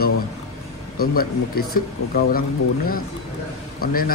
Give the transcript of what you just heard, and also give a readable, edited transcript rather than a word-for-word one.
Rồi tôi mượn một cái sức của cầu răng 4 nữa. Còn đây là.